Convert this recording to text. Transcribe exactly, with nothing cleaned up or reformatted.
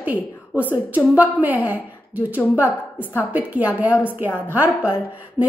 उस चुंबक में है जो चुंबक स्थापित किया गया और उसके आधार पर।